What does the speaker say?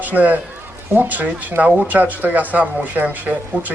Zacznę uczyć, nauczać, to ja sam musiałem się uczyć.